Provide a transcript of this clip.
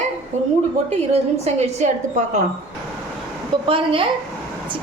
ஒரு மூடி போட்டு 20 நிமிஷம் கழித்து அடுத்து பார்க்கலாம். இப்போ பாருங்கள்.